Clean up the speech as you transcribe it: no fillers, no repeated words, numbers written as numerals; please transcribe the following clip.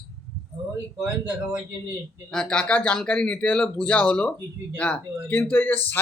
ওই কয়েন দেখাবার জন্য এসেছিলাম। হ্যাঁ, কাকা জানকারি নিতে এলো, বোঝা হলো। হ্যাঁ, কিছু জানতে পারলাম। কিন্তু এই যে।